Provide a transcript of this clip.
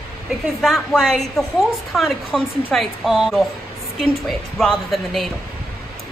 Because that way the horse kind of concentrates on your skin twitch rather than the needle.